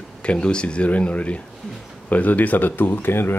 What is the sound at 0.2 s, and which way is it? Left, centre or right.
Speech, centre.